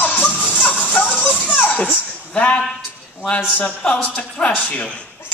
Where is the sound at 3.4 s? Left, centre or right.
Left.